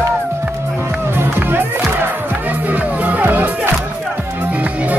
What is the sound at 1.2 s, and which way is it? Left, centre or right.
Music, right.